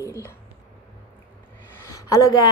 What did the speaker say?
Hello.